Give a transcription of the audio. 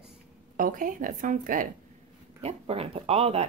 Okay, that sounds good. Yep, we're going to put all that